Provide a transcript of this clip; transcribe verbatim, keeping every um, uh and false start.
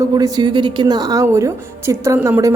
കൂടി സ്വീകരിക്കുന്ന ആ ഒരു ചിത്രം നമ്മുടെ.